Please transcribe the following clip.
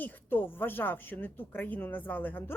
Хто вважав, що не ту країну назвали Гондурас,